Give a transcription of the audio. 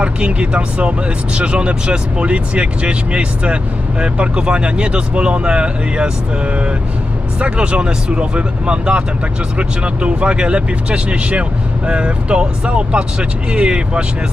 Parkingi tam są strzeżone przez policję, gdzieś miejsce parkowania niedozwolone jest zagrożone surowym mandatem. Także zwróćcie na to uwagę, lepiej wcześniej się w to zaopatrzyć i właśnie.